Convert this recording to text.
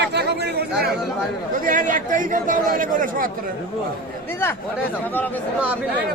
যদি আর একটাই তাহলে করে 70।